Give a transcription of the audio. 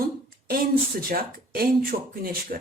En sıcak, en çok güneş gören